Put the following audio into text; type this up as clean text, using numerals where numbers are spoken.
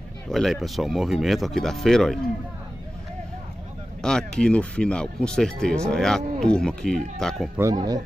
Olha aí, pessoal, o movimento aqui da feira, olha. Aqui no final, com certeza, é a turma que tá comprando, né?